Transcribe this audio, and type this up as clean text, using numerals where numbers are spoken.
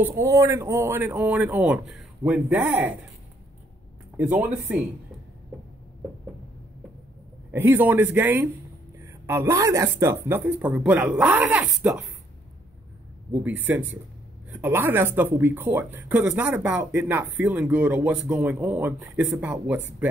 On and on and on and on. When Dad is on the scene and he's on this game, a lot of that stuff, nothing's perfect, but a lot of that stuff will be censored. A lot of that stuff will be caught because it's not about it not feeling good or what's going on. It's about what's best.